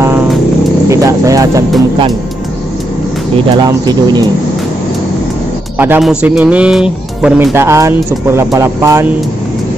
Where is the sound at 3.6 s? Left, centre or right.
Centre.